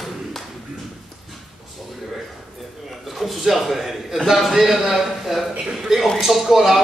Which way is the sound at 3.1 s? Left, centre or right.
Centre.